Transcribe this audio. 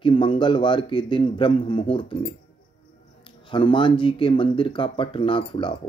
कि मंगलवार के दिन ब्रह्म मुहूर्त में हनुमान जी के मंदिर का पट ना खुला हो।